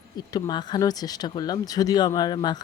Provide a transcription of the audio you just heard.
একটু মাখানোর চেষ্টা করলাম, যদিও আমার মাখা।